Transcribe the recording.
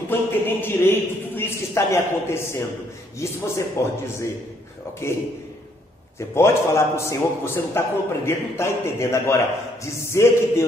Não estou entendendo direito tudo isso que está me acontecendo. E isso você pode dizer, ok? Você pode falar para o Senhor que você não está compreendendo, não está entendendo. Agora, dizer que Deus